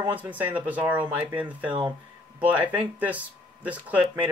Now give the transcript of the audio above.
Everyone's been saying that Bizarro might be in the film, but I think this clip made